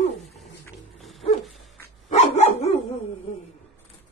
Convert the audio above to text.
(no speech)